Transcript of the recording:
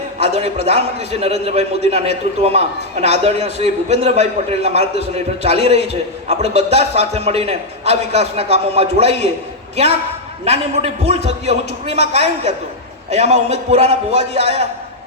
આદરણીય પ્રધાનમંત્રી શ્રી નરેન્દ્રભાઈ મોદીના નેતૃત્વમાં અને આદરણીય શ્રી ભૂપેન્દ્રભાઈ પટેલના માર્ગદર્શન હેઠળ ચાલી રહી છે. આપણે બધા જ સાથે મળીને આ વિકાસના કામોમાં જોડાઈએ. ક્યાંક નાની મોટી ભૂલ થતી હોય, હું ચૂંટણીમાં કાયમ કહેતો, અહીંયામાં ઉમેદપુરાના ભુવાજી આવ્યા.